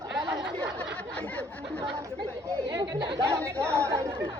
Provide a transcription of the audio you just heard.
Dalam sikit. Dalam sikit. Dalam sikit.